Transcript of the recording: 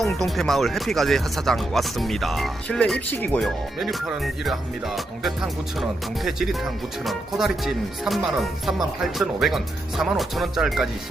동태마을 해피가재 하사장 왔습니다. 실내 입식이고요. 메뉴판은 이러합니다. 동태탕 9,000원, 동태지리탕 9,000원, 코다리찜 3만원, 38,500원, 45,000원짜리까지.